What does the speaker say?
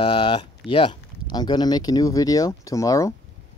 Yeah, I'm gonna make a new video tomorrow.